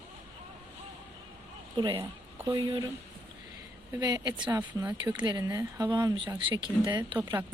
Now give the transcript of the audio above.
Buraya koyuyorum ve etrafını, köklerini hava almayacak şekilde toprakla.